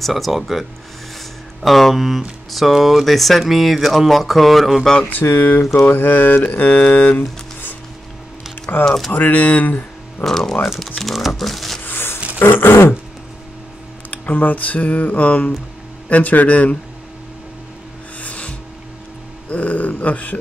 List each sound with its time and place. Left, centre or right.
0.0 s speech: centre
5.1 s speech: left
5.6 s mantra: left
5.9 s speech: left
8.8 s speech: centre
9.1 s speech: left
10.2 s speech: centre
11.8 s music: left
12.4 s grunt: left
14.1 s speech: left
18.2 s music: left
19.5 s speech: left